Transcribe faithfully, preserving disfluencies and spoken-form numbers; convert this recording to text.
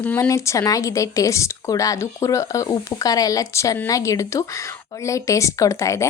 ತುಂಬಾ ಚೆನ್ನಾಗಿದೆ ಟೇಸ್ಟ್ ಕೂಡ. ಅದು ಕೂಡ ಉಪ್ಪು ಖಾರ ಎಲ್ಲ ಚೆನ್ನಾಗಿ ಹಿಡಿದು ಒಳ್ಳೆ ಟೇಸ್ಟ್ ಕೊಡ್ತಾಯಿದೆ.